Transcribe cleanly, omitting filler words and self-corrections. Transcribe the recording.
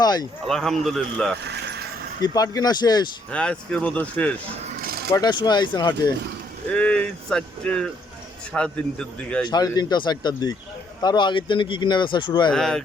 ভাই? আলহামদুলিল্লাহ। কি পাট কিনা শেষ? হ্যাঁ, আজকের মতো শেষ। কয়টার সময় আইছেন হাটে? এই 4টে 3:30-এর দিকে আইছে। 3:30 4টার দিক। তারও আগের থেকে কি কিনা বেচা শুরু হয়ে যায়? হ্যাঁ।